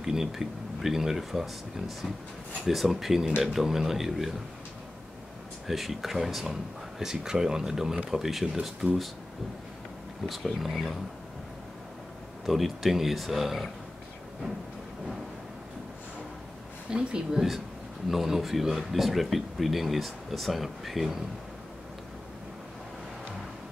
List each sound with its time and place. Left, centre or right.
0.0 s speech: centre
5.7 s speech: centre
10.2 s speech: centre
12.4 s speech: centre
16.9 s speech: centre
18.0 s speech: centre